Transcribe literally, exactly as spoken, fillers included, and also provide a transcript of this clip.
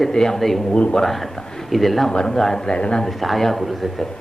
தெரியாம தான் இவன் ஊருக்கு போகிறான் அர்த்தம். இதெல்லாம் வருங்காலத்தில் இதெல்லாம் அந்த சாயா புருஷத்தை.